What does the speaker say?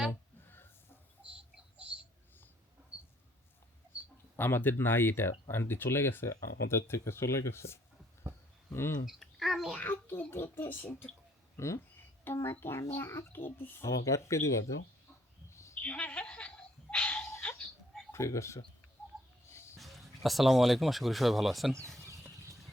আমাদের নাই এটা, আন্টি চলে গেছে, আমাদের থেকে চলে গেছে। হুম। আমি আঁকিয়ে দিতেছি। হুম। তোমাকে আমি আঁকিয়ে দিছি। আমাকে আটকে দিবা তো? ঠিক আছে। আসসালামু আলাইকুম, আশা করি সবাই ভালো আছেন।